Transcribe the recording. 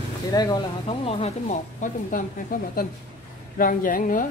Thì đây gọi là hệ thống loa 2.1 khối trung tâm hay khối vệ tinh. Rồi dạng nữa.